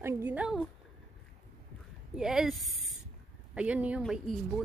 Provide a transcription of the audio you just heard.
Ang ginaw. Yes! Ayun yung may ibon.